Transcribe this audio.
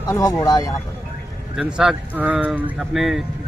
अनुभव हो रहा है यहाँ पर? जनसा अपने।